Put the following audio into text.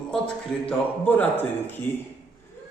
Odkryto boratynki.